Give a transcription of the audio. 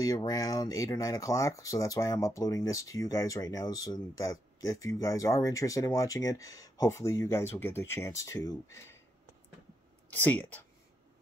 Around 8 or 9 o'clock, so that's why I'm uploading this to you guys right now, so that if you guys are interested in watching it, hopefully you guys will get the chance to see it.